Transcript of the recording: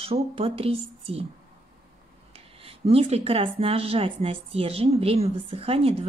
Потрясти. Несколько раз нажать на стержень, время высыхания